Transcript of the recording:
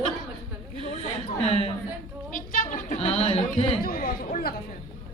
네. 아, 이렇게? 이쪽으로 와서 올라가세요.